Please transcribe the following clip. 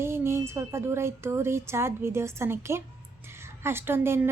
ಇನ್ನೇನು ಸ್ವಲ್ಪ ದೂರ ಇತ್ತು, ರೀಚ್ ಆದ್ವಿ ದೇವಸ್ಥಾನಕ್ಕೆ. ಅಷ್ಟೊಂದೇನು.